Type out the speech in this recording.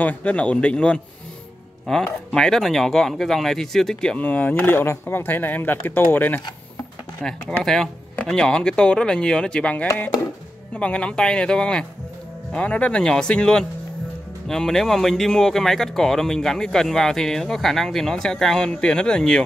Thôi, rất là ổn định luôn. Đó, máy rất là nhỏ gọn, cái dòng này thì siêu tiết kiệm nhiên liệu rồi. Các bác thấy là em đặt cái tô ở đây này. Này, các bác thấy không? Nó nhỏ hơn cái tô rất là nhiều, nó chỉ bằng cái nắm tay này thôi bác này. Đó, nó rất là nhỏ xinh luôn. Mà nếu mà mình đi mua cái máy cắt cỏ rồi mình gắn cái cần vào thì nó có khả năng thì nó sẽ cao hơn tiền rất là nhiều.